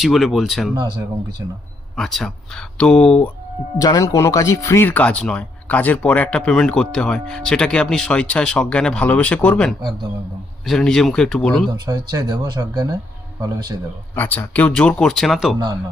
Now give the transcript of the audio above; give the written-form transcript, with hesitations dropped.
বলে বলছেন? না, সেরকম কিছু না। আচ্ছা, তো জানেন কোনো কাজই ফ্রির কাজ নয়, কাজের পরে একটা পেমেন্ট করতে হয়, সেটাকে আপনি স্বইচ্ছায় সজ্ঞানে ভালোবেসে করবেন? একদম একদম। সেটা নিজের মুখে একটু বলুন। একদম স্বইচ্ছায় দেবো, সজ্ঞানে ভালোবেসে দেবো। আচ্ছা, কেউ জোর করছে না তো? না না।